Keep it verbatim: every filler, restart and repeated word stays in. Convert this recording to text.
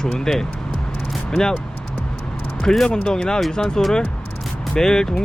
좋은데, 그냥 근력 운동이나 유산소를 매일 동.